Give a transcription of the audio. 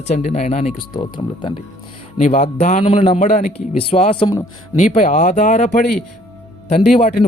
నాయనా, నీకు స్తోత్రములు తండ్రి. నీ వాగ్దానములు నమ్మడానికి, విశ్వాసమును నీపై ఆధారపడి తండ్రి వాటిని.